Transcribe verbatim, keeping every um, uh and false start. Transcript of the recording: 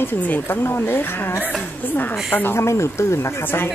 ถึงหนูต้องนอนด้วยคะเพิ่งนอนตอนนี้ทำไมหนูตื่นล่ะคะตอนนี้